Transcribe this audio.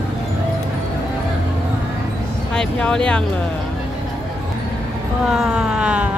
太漂亮了，哇！